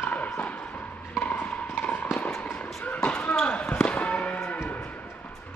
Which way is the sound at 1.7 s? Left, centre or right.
Left.